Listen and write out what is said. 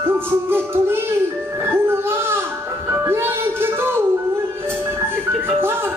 Un funghetto lì, uno là, vieni anche tu? Guarda.